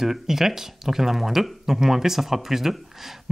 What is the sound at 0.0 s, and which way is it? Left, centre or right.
Speech, centre.